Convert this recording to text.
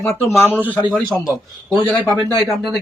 একমাত্র মা মানুষের শাড়ি ঘরই সম্ভব, কোনো জায়গায় পাবেন না। এটা আপনাদের।